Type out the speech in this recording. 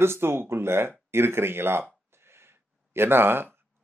கிறிஸ்துவுக்குள்ள இருக்கிறீங்களா? ஏன்னா